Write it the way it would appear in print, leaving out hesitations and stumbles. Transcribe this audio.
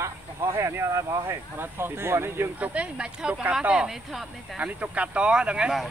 បង្ហោះហេអានេះអត់ឲ្យបង្ហោះហេ អត់ថតទេ ពីព្រោះអានេះយើងទុក ទេមិនបាច់ថតបង្ហោះទេអានេះថតនេះតា អានេះទុកកាត់តដឹងទេ។